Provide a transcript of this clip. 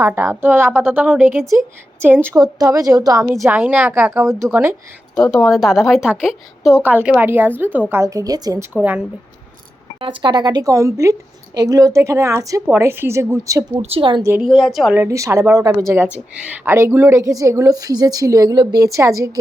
কাটা তো আপাতত এখন রেখেছি, চেঞ্জ করতে হবে, যেহেতু আমি যাই না একা একা ওর দোকানে, তো তোমাদের দাদাভাই থাকে, তো কালকে বাড়ি আসবে, তো কালকে গিয়ে চেঞ্জ করে আনবে। মাছ কাটাকাটি কমপ্লিট, এগুলো তো এখানে আছে, পরে ফ্রিজে গুচ্ছে পুড়ছি, কারণ দেরি হয়ে যাচ্ছে, অলরেডি 12:30 বেজে গেছে। আর এগুলো রেখেছি, এগুলো ফ্রিজে ছিল, এগুলো বেছে আজকে।